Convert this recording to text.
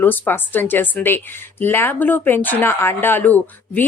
స్పష్టం చేసింది. ల్యాబ్లో పెంచిన అండాలు.